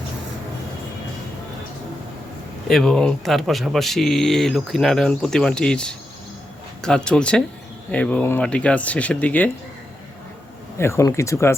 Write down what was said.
এবং তার পাশাপাশি এই লক্ষ্মীনারায়ণ প্রতিমাটির কাজ চলছে এবং মাটি কাজ শেষের দিকে, এখন কিছু কাজ।